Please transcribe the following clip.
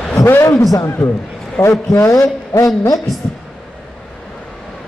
For example. Okay, and next.